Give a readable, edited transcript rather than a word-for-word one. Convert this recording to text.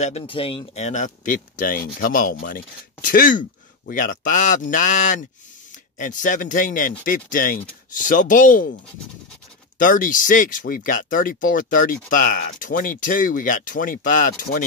17 and a 15. Come on, money. 2. We got a 5, 9, and 17 and 15. So boom. 36, we've got 34, 35. 22, we got 25, 20.